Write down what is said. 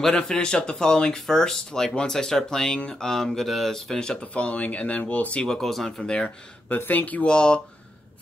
I'm gonna finish up the following first. Like, once I start playing, I'm gonna finish up the following, and then we'll see what goes on from there. But thank you all.